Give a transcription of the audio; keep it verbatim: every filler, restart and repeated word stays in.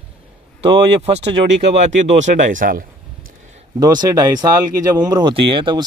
तो ये फर्स्ट जोड़ी कब आती है? दो से ढाई साल। दो से ढाई साल की जब उम्र होती है तब।